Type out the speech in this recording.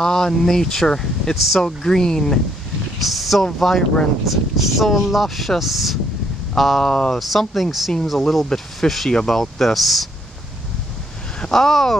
Ah, nature. It's so green, so vibrant, so luscious. Something seems a little bit fishy about this. Oh,